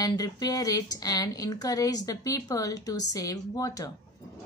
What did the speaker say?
And repair it and encourage the people to save water.